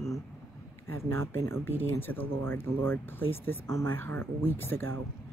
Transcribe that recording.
I have not been obedient to the Lord. The Lord placed this on my heart weeks ago.